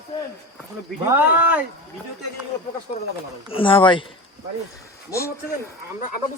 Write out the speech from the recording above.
ভাই, ভিডিওতে এগুলো প্রকাশ করা যাবে না ভাই। না ভাই। মানে মনে হচ্ছে যে আমরা।